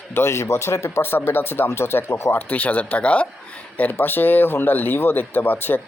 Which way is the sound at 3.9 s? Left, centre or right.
Left.